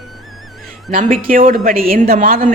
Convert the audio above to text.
நம்பிக்கையோடு படி. இந்த மாதம்.